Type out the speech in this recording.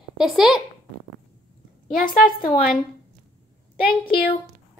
This it? Yes, that's the one. Thank you.